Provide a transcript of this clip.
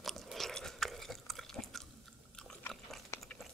(no speech)